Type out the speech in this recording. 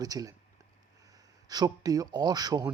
করেছিলেন। শোকটি অসহনীয়।